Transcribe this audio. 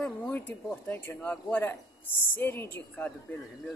É muito importante não. Agora, ser indicado pelos meus